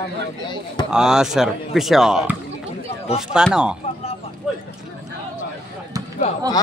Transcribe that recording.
Servisyo Bustano.